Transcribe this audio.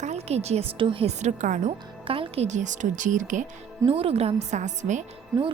1/4 ಕೆಜಿಯಷ್ಟು ಹೆಸರು ಕಾಳು, 1/4 ಕೆಜಿಯಷ್ಟು ಜೀರಿಗೆ, 100 ಗ್ರಾಮ್ ಸಾಸಿವೆ, 100.